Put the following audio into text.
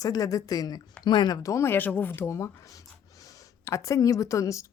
Це для дитини. У мене вдома, я живу вдома. А це нібито.